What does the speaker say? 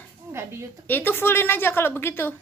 Enggak di YouTube. Itu fullin aja kalau begitu.